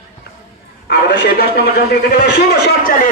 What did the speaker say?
আবার সেই 10 নম্বর জার্সি থেকে সুন্দর শট চালিয়ে।